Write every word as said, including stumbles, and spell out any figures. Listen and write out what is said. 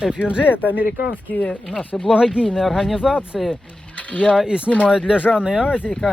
F U N G – это американские наши благодійні организации. Я и снимаю для Жанны Азика.